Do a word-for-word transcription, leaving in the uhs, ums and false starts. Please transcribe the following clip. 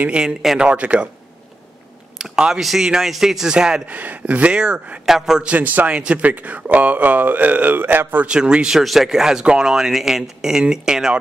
In, in Antarctica. Obviously, the United States has had their efforts and scientific uh, uh, efforts and research that has gone on in, in, in Antarctica.